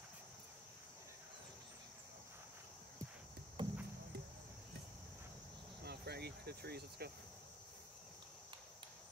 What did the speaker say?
Come on, Frankie, to the trees, let's go.